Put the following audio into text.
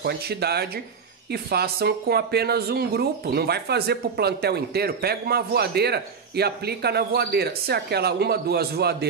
Quantidade e façam com apenas um grupo. Não vai fazer para o plantel inteiro. Pega uma voadeira e aplica na voadeira. Se aquela uma, duas voadeiras